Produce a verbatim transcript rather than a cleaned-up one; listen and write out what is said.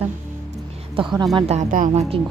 তখন আমার দাদা আমাকে।